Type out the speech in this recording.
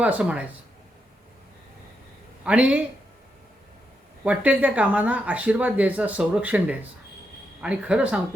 असं म्हणायचं आणि वाटेल त्या कामांना आशीर्वाद द्यायचा, संरक्षण द्यायचं. आणि खरं सांगतो.